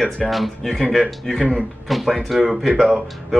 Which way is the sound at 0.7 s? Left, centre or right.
Centre.